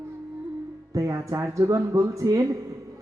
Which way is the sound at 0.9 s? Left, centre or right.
Right.